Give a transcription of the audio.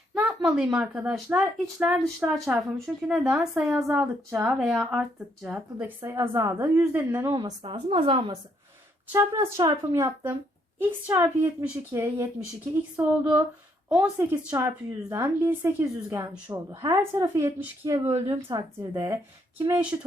Ne yapmalıyım arkadaşlar? İçler dışlar çarpımı. Çünkü neden? Sayı azaldıkça veya arttıkça buradaki sayı azaldı. Yüzdenin ne olması lazım? Azalması. Çapraz çarpım yaptım. X çarpı 72 72x oldu. 18 çarpı 100'den 1800 gelmiş oldu. Her tarafı 72'ye böldüğüm takdirde kime eşit